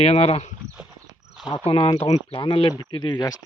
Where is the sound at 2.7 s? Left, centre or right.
Left.